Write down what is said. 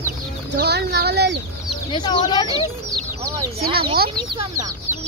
Jon nima qilaylik? Necha pul berdingiz? Sen ham ol. 2000 so'mdan.